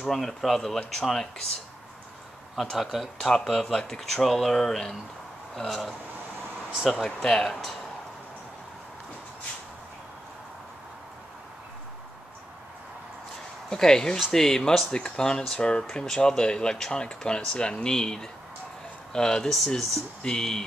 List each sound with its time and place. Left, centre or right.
0.0 s speech: centre
2.5 s speech: centre
13.7 s speech: centre